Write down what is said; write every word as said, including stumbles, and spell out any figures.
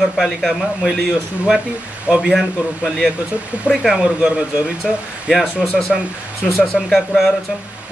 नगरपालिकामा मैले यो सुरुवाती अभियानको रूपमा लिएको छु। थुप्रै कामहरू गर्न जरुरी छ। यहाँ स्वशासन सुशासनका कुराहरू छन्।